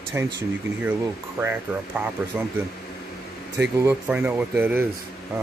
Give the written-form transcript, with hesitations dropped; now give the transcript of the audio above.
Tension, you can hear a little crack or a pop or something. Take a look, find out what that is.